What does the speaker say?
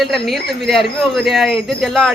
ನೀರು ತುಂಬಿದೆ, ಅರ್ಬಿ ಹೋಗಿದೆ, ಇದ್ದಿದ್ದೆಲ್ಲ.